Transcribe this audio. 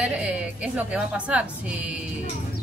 Qué es lo que va a pasar, si